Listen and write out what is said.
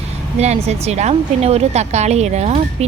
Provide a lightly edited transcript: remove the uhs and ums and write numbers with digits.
ഇതിനനുസരിച്ച് ഇടാം. പിന്നെ ഒരു തക്കാളി ഇടുക.